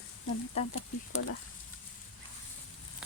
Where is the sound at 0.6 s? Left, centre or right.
Centre.